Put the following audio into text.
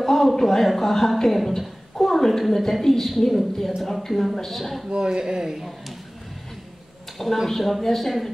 Autoa, joka hakee mut 35 minuuttia tuolla kylmässä. Voi ei. No se on vielä.